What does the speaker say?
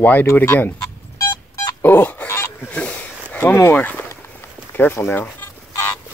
Why do it again? Oh, one more. Careful now.